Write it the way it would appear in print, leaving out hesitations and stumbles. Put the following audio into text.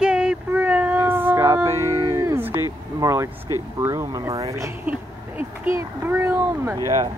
Escape room. Escape, more like escape broom, am I right? Escape room. Yeah.